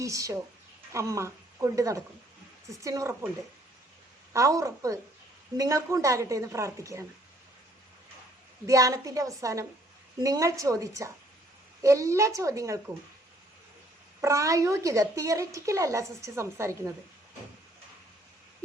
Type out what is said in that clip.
ഈശോ, അമ്മ കൊണ്ടു നടക്കും. സിസ്റ്ററിന് ഉറപ്പുണ്ട്. ആ ഉറപ്പ് നിങ്ങൾക്കും ഉണ്ടാകട്ടെ എന്ന് പ്രാർത്ഥിക്കുകയാണ്. ധ്യാനത്തിന്റെ അവസാനം നിങ്ങൾ ചോദിച്ച എല്ലാ ചോദ്യങ്ങൾക്കും പ്രായോഗിക, തിയററ്റിക്കൽ അല്ല സിസ്റ്റർ സംസാരിക്കുന്നത്.